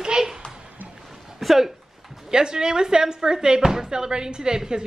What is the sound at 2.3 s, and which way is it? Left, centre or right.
Speech, right.